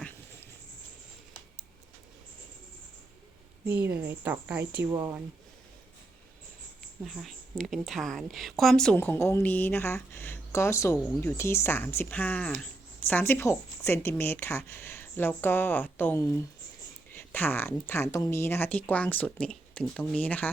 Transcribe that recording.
นี่เลยตอกลายจีวร นะคะนี่เป็นฐานความสูงขององค์นี้นะคะ ก็สูงอยู่ที่ 35 36 เซนติเมตรค่ะ แล้วก็ตรง ฐานตรงนี้นะคะ ที่กว้างสุดนี่ถึงตรงนี้นะคะ